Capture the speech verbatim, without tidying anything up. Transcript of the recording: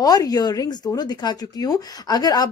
और इयररिंग्स दोनों दिखा चुकी हूँ। अगर आप।